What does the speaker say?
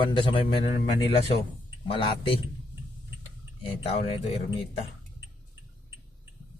Banda sa may Manila, so Malate. Eh, tao na ito, Ermita.